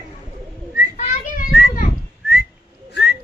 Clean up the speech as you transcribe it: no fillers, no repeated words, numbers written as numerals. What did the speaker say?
आगे।